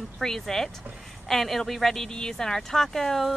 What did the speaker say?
Freeze it, and it'll be ready to use in our tacos.